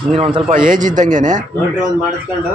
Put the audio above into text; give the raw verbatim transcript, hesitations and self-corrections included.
ನೀನು ಒಂದು ಸ್ವಲ್ಪ ಏಜ್ ಇದ್ದಂಗೆನೆ. ನೋಡ್ರಿ, ಒಂದ್ ಮಾಡಿಸ್ಕೊಂಡು.